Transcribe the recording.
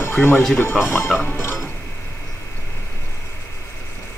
車いじるか、また。